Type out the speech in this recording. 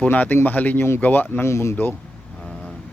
Po nating mahalin yung gawa ng mundo.